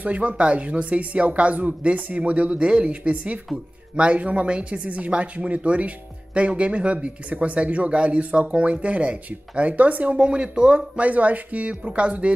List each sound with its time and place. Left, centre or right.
0.0 s speech: right
10.2 s speech: right